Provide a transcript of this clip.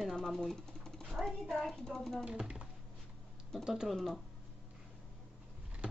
Ma mój. Ale nie taki do oddania. No to trudno.